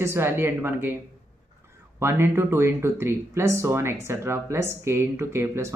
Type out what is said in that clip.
Value ఏంటి మనకి? 1 into 2 into 3 plus so on etcetera plus k into k plus.